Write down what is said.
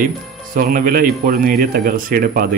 സ്വർണ്ണവില ഇപ്പോൾ നേരിയ തകർച്ചയുടെ പാതയിൽ.